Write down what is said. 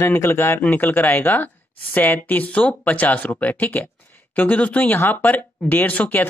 निकल कर आएगा 3750 रुपए, ठीक है। क्योंकि दोस्तों यहाँ पर 150 क्या।